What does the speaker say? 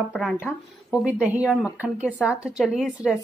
परांठा, वो भी दही और मक्खन के साथ। तो चलिए इस रेसिपी।